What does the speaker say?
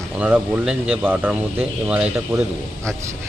ওনারা বললেন যে 12টার মধ্যে এমআরআইটা করে দেবো। আচ্ছা।